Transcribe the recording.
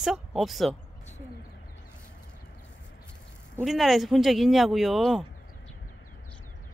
있어? 없어. 우리나라에서 본 적 있냐고요?